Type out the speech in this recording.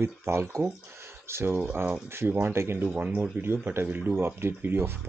With Palco. So if you want, I can do one more video, but I will do update video of